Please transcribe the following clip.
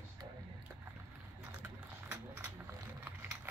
España. We can reach the merchants.